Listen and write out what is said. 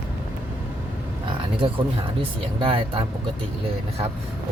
อันนี้ก็ค้นหาด้วยเสียงได้ตามปกติเลยนะครับ